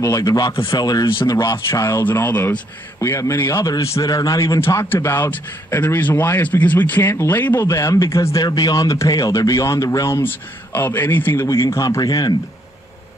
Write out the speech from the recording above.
Like the Rockefellers and the Rothschilds and all those. We have many others that are not even talked about. And the reason why is because we can't label them because they're beyond the pale. They're beyond the realms of anything that we can comprehend.